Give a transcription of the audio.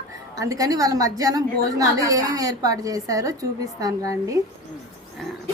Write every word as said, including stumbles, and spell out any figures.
అందుకని వాళ్ళ మధ్యాహ్నం భోజనాలు ఏమేమి ఏర్పాటు చేశారో చూపిస్తాను రండి.